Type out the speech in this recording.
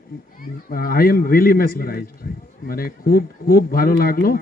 I am really mesmerized, মানে খুব খুব ভালো লাগলো।